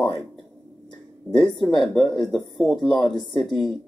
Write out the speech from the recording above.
This, remember, is the fourth largest city